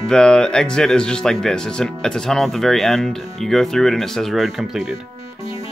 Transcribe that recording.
The exit is just like this. It's a tunnel at the very end. You go through it and it says road completed.